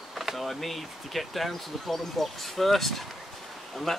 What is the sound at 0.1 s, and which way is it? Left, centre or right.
Speech, centre.